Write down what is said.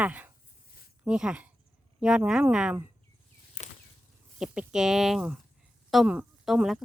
นี่ค่ะ ยอดงามงาม เก็บไปแกง ต้ม ต้มแล้วก็